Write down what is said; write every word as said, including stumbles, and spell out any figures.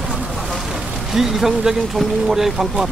비이성적인 종북몰이의 광풍.